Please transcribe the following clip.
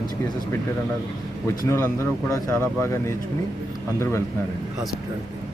మంచి కేసెస్ పెట్టారన్నారు. వచ్చిన వాళ్ళందరూ కూడా చాలా బాగా నేర్చుకుని అందరూ వెళ్తున్నారండి. హాస్పిటాలిటీ.